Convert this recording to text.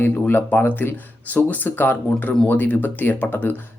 உள்ள பாலத்தில் சொகுசு கார் ஒன்று மோதி விபத்து ஏற்பட்டது.